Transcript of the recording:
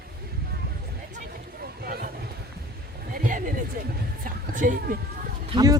Nereye verecek? Şey mi?